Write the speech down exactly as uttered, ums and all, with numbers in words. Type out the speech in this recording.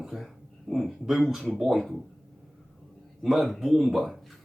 Ну, беушну банку. Мед бомба.